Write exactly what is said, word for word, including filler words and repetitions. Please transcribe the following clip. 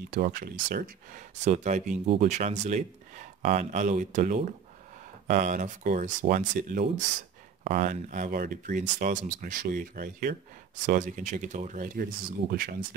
To actually search. So type in Google Translate and allow it to load. And of course, once it loads, and I've already pre-installed, so I'm just gonna show you it right here. So as you can check it out right here, this is Google Translate.